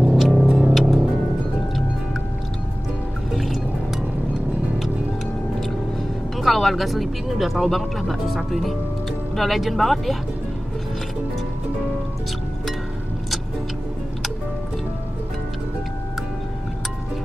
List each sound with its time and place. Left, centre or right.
0.1 s music: centre
3.3 s music: centre
6.3 s speech: centre